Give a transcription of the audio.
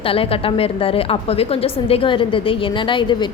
தலை கட்டாமல் இருந்தார். அப்போவே கொஞ்சம் சந்தேகம் இருந்தது, என்னடா இது.